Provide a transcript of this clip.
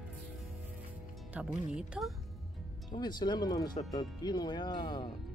Tá bonita. Ô, Vitor, você lembra o nome dessa planta aqui? Não é a...